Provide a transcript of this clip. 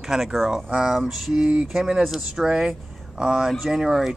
Kind of girl. She came in as a stray on January